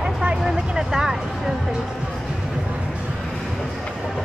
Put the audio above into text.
I thought you were looking at that. It's really pretty.